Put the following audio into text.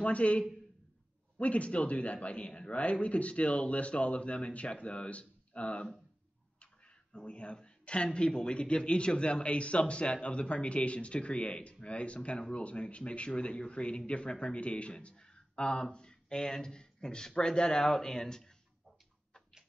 20, we could still do that by hand, right? We could still list all of them and check those. And we have 10 people. We could give each of them a subset of the permutations to create, right? Some kind of rules, make sure that you're creating different permutations. And you can spread that out and